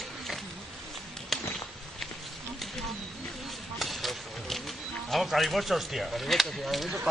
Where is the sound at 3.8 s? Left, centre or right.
Centre.